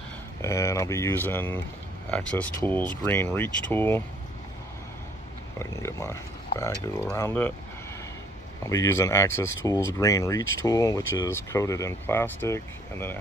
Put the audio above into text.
And I'll be using Access Tools Green Reach Tool. If I can get my bag to go around it. I'll be using Access Tools Green Reach Tool, which is coated in plastic, and then it